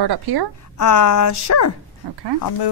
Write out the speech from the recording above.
Start up here? Sure. Okay. I'll move.